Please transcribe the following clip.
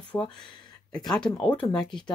Vor. Gerade im Auto merke ich